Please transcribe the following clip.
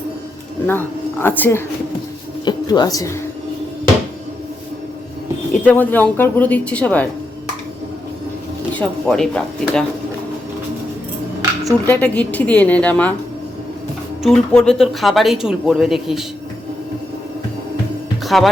না আছে, একটু আছে। এটার মধ্যে লঙ্কার গুঁড়ো দিচ্ছিস আবার? এসব করে প্রাপ্তিটা। চুলটা একটা গিট্টি দিয়ে নে না মা, চুল পড়বে তোর, খাবারেই চুল পড়বে দেখিস। খাবার।